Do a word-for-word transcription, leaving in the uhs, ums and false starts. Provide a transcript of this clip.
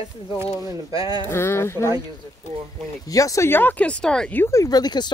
This is oil in the bath. That's what I Mm-hmm. use it for when the Yeah, so y'all can start, you can really can start.